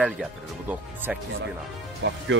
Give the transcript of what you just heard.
Gətirir bu 8 bina. Bax.